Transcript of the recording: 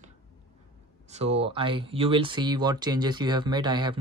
So you will see what changes you have made. I have